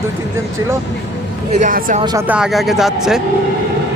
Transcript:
দুই তিনজন ছিল, এই যে আছে আমার সাথে, আগে আগে যাচ্ছে।